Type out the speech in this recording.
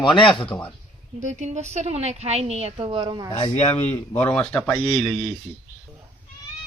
মনে আছে তোমার? 2-3 বছর মনে হয় খাইনি এত বড় মাছ। আজকে আমি বড় মাছটা পাইয়েই লইয়েছি।